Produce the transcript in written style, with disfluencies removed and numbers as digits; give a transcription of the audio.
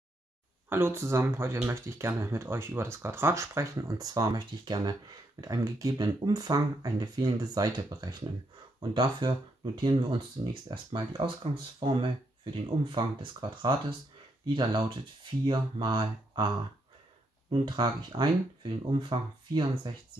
Hallo zusammen, heute möchte ich gerne mit euch über das Quadrat sprechen und zwar möchte ich gerne mit einem gegebenen Umfang eine fehlende Seite berechnen. Und dafür notieren wir uns zunächst erstmal die Ausgangsformel für den Umfang des Quadrates, die da lautet 4 mal a. Nun trage ich ein für den Umfang 64.